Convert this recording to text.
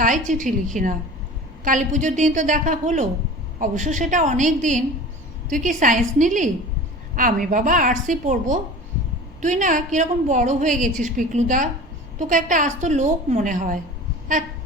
তাই চিঠি লিখি না। কালী পুজোর দিন তো দেখা হলো, অবশ্য সেটা অনেক দিন। তুই কি সায়েন্স নিলি? আমি বাবা আর্টসই পড়বো। তুই না কীরকম বড় হয়ে গেছিস পিকলুদা, তোকে একটা আস্ত লোক মনে হয়।